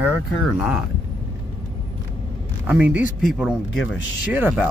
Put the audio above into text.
America or not? I mean, these people don't give a shit about